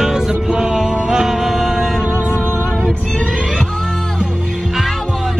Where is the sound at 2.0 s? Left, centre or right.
Right.